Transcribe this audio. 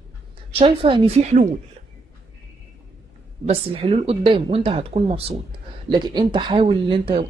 شايفة ان في حلول، بس الحلول قدام وانت هتكون مبسوط، لكن انت حاول ان انت.